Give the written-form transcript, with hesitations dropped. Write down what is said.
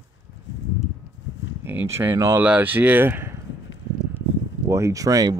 He ain't trained all last year. Well, he trained,